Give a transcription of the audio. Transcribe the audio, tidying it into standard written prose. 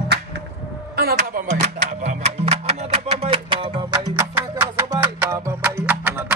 Ana Daba Mbaye, Daba Mbaye, ana Daba Mbaye, Daba Mbaye, Sankara sa baay, Daba Mbaye, ana.